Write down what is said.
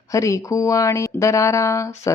हरिखू आणि दरारा.